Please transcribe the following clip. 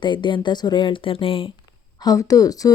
ಇದ್ದೆ ಅಂತ ಸೂರ್ಯ ಹೇಳ್ತಾನೆ. ಹೌದು.